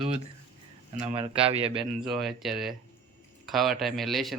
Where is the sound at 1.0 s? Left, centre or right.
Centre.